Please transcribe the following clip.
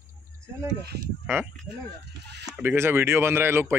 चलेगा. हाँ. चलेगा. अभी कैसा वीडियो बन रहा है, लोग.